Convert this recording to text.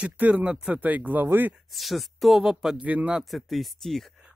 14 главы с 6 по 12 стих.